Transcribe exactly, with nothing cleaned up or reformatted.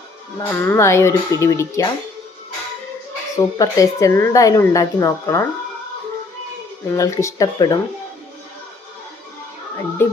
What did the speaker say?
നന്നായി ഒരു പിടി പിടിക്കാം. സൂപ്പർ ടേസ്റ്റ്, എന്തായാലും ഉണ്ടാക്കി നോക്കണം, നിങ്ങൾക്കിഷ്ടപ്പെടും. അടി.